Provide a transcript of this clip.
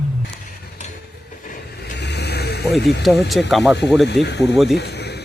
ওই দিকটা হচ্ছে কামারপুকুরের দিক, পূর্ব দিক।